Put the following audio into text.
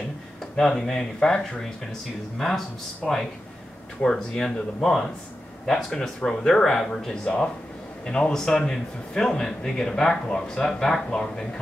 Now the manufacturing is going to see this massive spike towards the end of the month. That's going to throw their averages off, and all of a sudden in fulfillment they get a backlog. So that backlog then